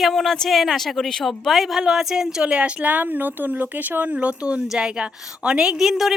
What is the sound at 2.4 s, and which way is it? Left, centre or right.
A woman's voice, right.